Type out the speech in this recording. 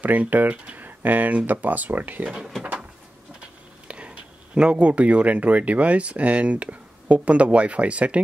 Printer and the password here. Now go to your Android device and open the Wi-Fi setting.